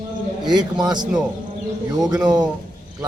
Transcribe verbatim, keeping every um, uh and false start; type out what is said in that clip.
એક માસનો યોગનો.